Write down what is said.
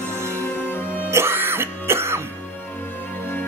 (no speech)